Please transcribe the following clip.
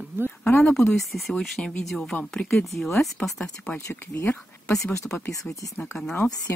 Рада буду, если сегодняшнее видео вам пригодилось. Поставьте пальчик вверх. Спасибо, что подписываетесь на канал. Всем